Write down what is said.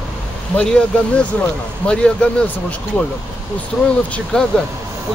Мария Оганезова Шкловер устроила в Чикаго.